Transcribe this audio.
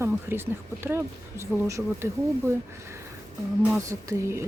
Самих різних потреб, зволожувати губи, мазати.